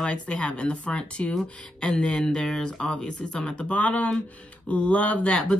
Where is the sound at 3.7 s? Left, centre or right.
Left.